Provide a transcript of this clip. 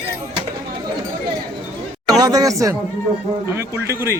কোথা থেকে এসছেন? আমি কুলটিকুড়ি।